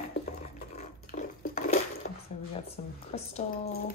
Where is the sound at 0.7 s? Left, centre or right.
Left.